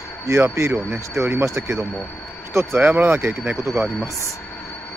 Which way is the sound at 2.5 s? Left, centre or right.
Right.